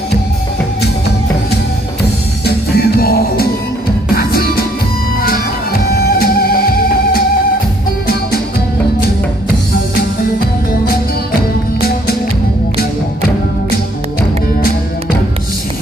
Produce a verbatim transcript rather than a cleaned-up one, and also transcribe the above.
뜨거운 가슴.